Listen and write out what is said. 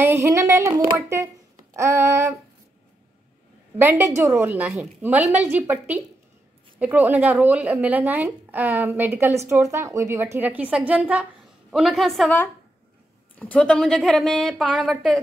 ऐं हिन महिल मूं वटि बैंडेज जो रोल नाहे, मलमल जी पट्टी हिकिड़ो उन जा रोल मिलंदा आहिनि मेडिकल स्टोर तां, उहे बि वठी रखी सघिजनि था। उन खां सवाइ छो त मुंहिंजे घर में पाण वटि।